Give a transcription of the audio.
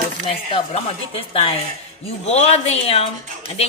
It's messed up, but I'm gonna get this thing. You boil them, and then